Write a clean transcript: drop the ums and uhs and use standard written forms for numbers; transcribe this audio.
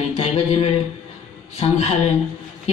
దైవజనులను, సంఘాలను.